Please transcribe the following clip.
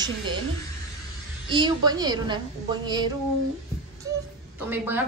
Dele. E o banheiro, né? O banheiro... Tomei banho.